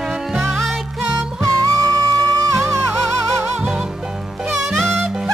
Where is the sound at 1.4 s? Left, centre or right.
Right.